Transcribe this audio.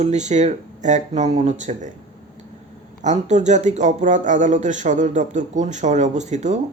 40-এর 1 নং অনুচ্ছেদে। আন্তর্জাতিক অপরাধ আদালতের সদর দপ্তর কোন শহরে অবস্থিত?